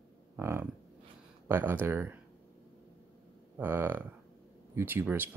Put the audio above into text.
by other YouTubers.